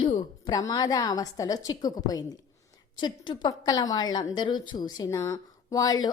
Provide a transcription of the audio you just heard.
ప్రమాద అవస్థలో చిక్కుకుపోయింది. చుట్టుపక్కల వాళ్ళందరూ చూసినా వాళ్ళు.